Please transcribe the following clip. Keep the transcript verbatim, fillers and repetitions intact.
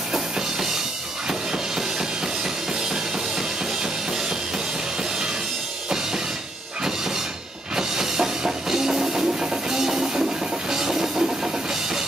(no speech)